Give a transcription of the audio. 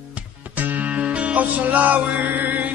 Ocalały.